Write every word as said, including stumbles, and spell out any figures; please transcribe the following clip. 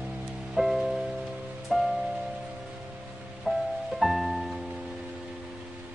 (no speech)